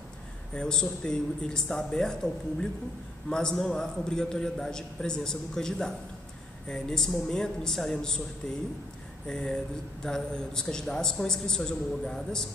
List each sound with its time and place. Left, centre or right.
0.6 s a man's voice: centre
9.3 s a man's voice: centre